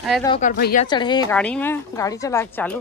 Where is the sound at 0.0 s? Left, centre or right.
Centre.